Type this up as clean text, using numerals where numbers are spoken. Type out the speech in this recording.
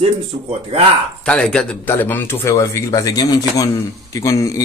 M sou kontra. Talè, talè, ban m tou fè wè vigil, paske gen moun ki konn.